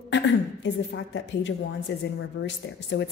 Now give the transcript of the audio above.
is the fact that Page of Wands is in reverse there. So it's